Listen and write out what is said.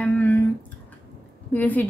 Bikin video.